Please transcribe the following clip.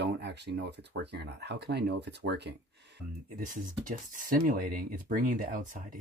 Don't actually know if it's working or not. How can I know if it's working? This is just simulating, it's bringing the outside.